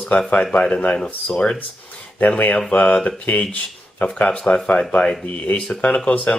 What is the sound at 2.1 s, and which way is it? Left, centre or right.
Speech, left.